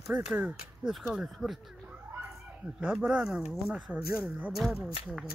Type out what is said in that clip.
Pričaju, iskali smrt. Zabranjeno, u našoj vjeri zabranjeno to da.